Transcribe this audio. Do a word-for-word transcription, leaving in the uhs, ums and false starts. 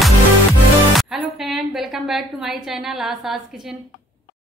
Hello friend, welcome back to my channel Asha's kitchen.